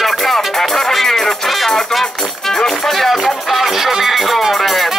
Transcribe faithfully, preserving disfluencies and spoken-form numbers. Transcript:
Al campo, proprio ieri ho giocato e ho sbagliato un calcio di rigore.